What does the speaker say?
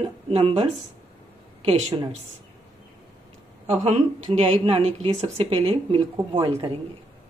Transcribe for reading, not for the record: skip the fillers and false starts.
Numbers cashew nuts. अब हम ठंडाई बनाने के लिए सबसे पहले मिल्क को बॉईल करेंगे।